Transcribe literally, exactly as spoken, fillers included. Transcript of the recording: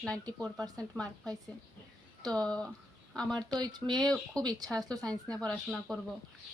Ninety four percent mark পাইছে। তো আমার তো এই মেয়ে খুব ইচ্ছা আসলো সায়েন্স নিয়ে পড়াশোনা করব।